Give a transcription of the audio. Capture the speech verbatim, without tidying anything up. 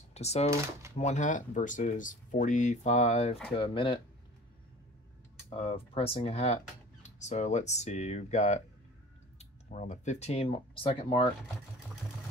to sew one hat versus forty-five to a minute of pressing a hat. So let's see, we've got, we're on the fifteen second mark.